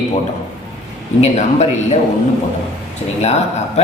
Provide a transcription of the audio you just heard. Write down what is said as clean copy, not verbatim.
போட்டோம். இங்கே நம்பர் இல்லை, 1 போட்டோம். சரிங்களா? அப்போ.